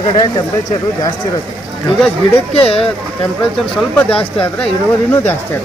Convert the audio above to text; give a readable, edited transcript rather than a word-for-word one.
ಹೊರಗಡೆ ಟೆಂಪ್ರೇಚರು ಜಾಸ್ತಿ ಇರುತ್ತೆ. ಈಗ ಗಿಡಕ್ಕೆ ಟೆಂಪ್ರೇಚರ್ ಸ್ವಲ್ಪ ಜಾಸ್ತಿ ಆದರೆ ಇಳುವರಿನೂ ಜಾಸ್ತಿ ಆಗುತ್ತೆ.